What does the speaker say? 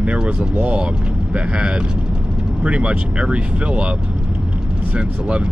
There was a log that had pretty much every fill up since 11.